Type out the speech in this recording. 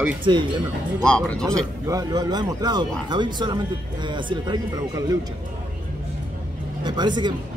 Khabib. Sí, es mejor. Wow, pero entonces lo ha demostrado, porque Khabib solamente hacía el striking para buscar la lucha. Me parece que